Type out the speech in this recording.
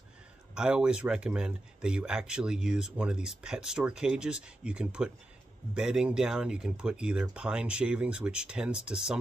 I always recommend that you actually use one of these pet store cages. You can put bedding down, you can put either pine shavings, which tends to